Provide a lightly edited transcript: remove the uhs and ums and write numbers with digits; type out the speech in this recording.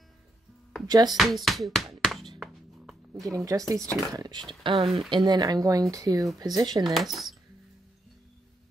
Just these two punched. I'm getting just these two punched. And then I'm going to position this.